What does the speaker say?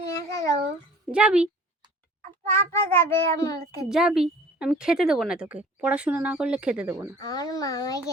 একা যাবো। যাবি। পাপা যাবে আমার কাছে। যাবি, আমি খেতে দেবো না তোকে, পড়াশোনা না করলে খেতে দেবো না। আমার মামাকে।